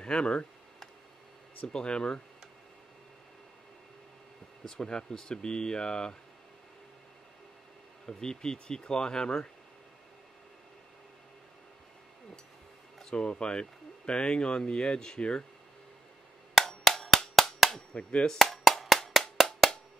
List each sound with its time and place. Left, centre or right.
0.0 s speech: left
1.7 s speech: left
4.6 s speech: centre
8.1 s speech: centre
13.1 s speech: left
16.5 s percussion: centre
18.2 s speech: centre
18.5 s wood block: centre
19.4 s music: centre